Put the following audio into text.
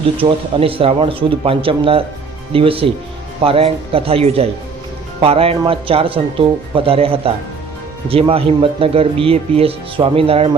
ચોથ અને શ્રાવણ સુદ પાંચમના દિવસે પારાયણ કથા યોજાઈ. પારાયણમાં ચાર સંતો પધાર્યા હતા, જેમાં હિંમતનગર બીએપીએસ સ્વામિનારાયણ.